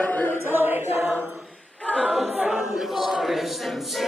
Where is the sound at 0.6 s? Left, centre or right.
Right.